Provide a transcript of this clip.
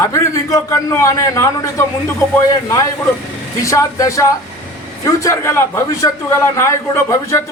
అభివృద్ధి ఇంకో కన్ను అనే నానుడితో ముందుకు పోయే నాయకుడు, దిశ దశ ఫ్యూచర్ గల భవిష్యత్తు గల నాయకుడు, భవిష్యత్తు.